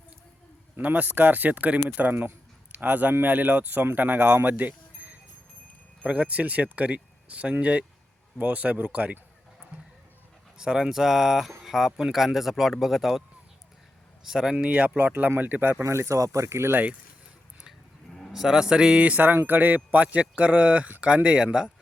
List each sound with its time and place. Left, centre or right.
0.8 s speech: right
4.4 s a sound: right
6.0 s speech: right
10.6 s speech: centre
14.3 s speech: centre; by 15.8 s right
15.8 s speech: right
18.3 s speech: centre